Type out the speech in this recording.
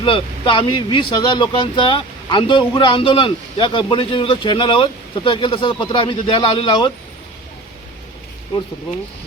तर आम्ही 20,000 लोकांचा उग्र आंदोलन या कंपनीच्या विरोधात छेडणार आहोत. 17 तारखेला तसं पत्र आम्ही द्यायला आलेलो आहोत. एवढंच.